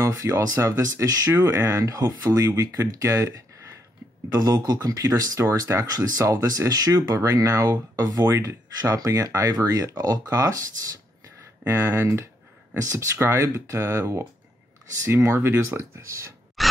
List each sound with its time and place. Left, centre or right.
0.0 s speech: right
1.3 s speech: right
4.3 s speech: right
5.4 s speech: right
11.6 s speech: right
12.7 s speech: right
16.6 s a sound: centre